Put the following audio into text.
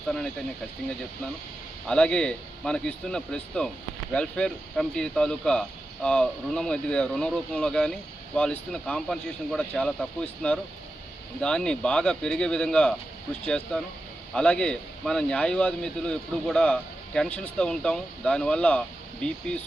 అయితే నేను ఖచ్చితంగా చెప్తున్నాను. అలాగే మనకి ఇస్తున్న ప్రస్తుతం వెల్ఫేర్ కమిటీ తాలూకా రుణం రూపంలో కానీ వాళ్ళు ఇస్తున్న కాంపన్సేషన్ కూడా చాలా తక్కువ ఇస్తున్నారు. దాన్ని బాగా పెరిగే విధంగా కృషి చేస్తాను. అలాగే మన న్యాయవాది మిత్రులు ఎప్పుడూ కూడా టెన్షన్స్తో ఉంటాము. దానివల్ల బీపీ,